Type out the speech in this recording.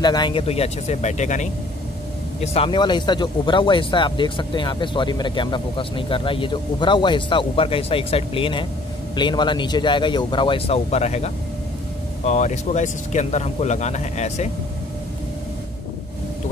लगाएंगे तो ये अच्छे से बैठेगा नहीं। ये सामने वाला हिस्सा जो उभरा हुआ हिस्सा है आप देख सकते हैं यहाँ पे, सॉरी मेरा कैमरा फोकस नहीं कर रहा है। ये जो उभरा हुआ हिस्सा, ऊपर का हिस्सा एक साइड प्लेन है, प्लेन वाला नीचे जाएगा, ये उभरा हुआ हिस्सा ऊपर रहेगा। और इसको गाइस इसके अंदर हमको लगाना है ऐसे। तो।